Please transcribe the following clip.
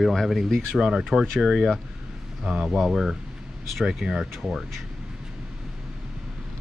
We don't have any leaks around our torch area while we're striking our torch.